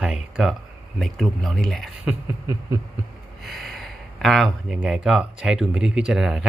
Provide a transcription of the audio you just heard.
ครก็ในกลุ่มเรานี่แหละ อ้าวยังไงก็ใช้ดุลพินิจพิจารณาครับ